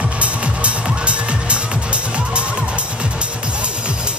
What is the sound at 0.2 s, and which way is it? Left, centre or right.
Music, centre.